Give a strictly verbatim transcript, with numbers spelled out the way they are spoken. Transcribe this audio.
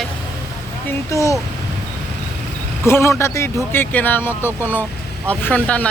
কিন্তু কোনোটাতেই ঢুকে কেনার মতো কোনো অপশনটা নাই।